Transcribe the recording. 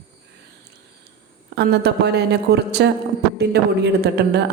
അന്നത്തെ പോലെ തന്നെ കുറച്ച് പുട്ടിന്റെ പൊടി എടുത്തിട്ടുണ്ട്.